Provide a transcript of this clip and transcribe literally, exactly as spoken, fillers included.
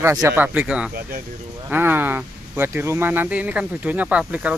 Rahasia publik. Heeh. Buat yang di rumah. Ah, buat di rumah nanti ini kan videonya publik kalau.